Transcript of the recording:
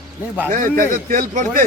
नाही, भाजून नाही, त्याचं तेल पडते.